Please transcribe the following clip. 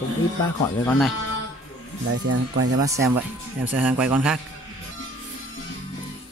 Cũng ít bác hỏi về con này. Đây thì em quay cho bác xem vậy, em sẽ sang quay con khác.